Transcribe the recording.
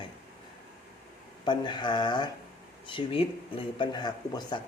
ปัญหา ชีวิตหรือปัญหาอุปสรรค